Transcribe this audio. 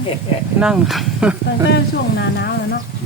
นั่ง ตั้งแต่ช่วงหน้าหนาวแล้วเนาะ